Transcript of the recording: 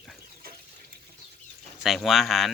ใส่หัวอาหาร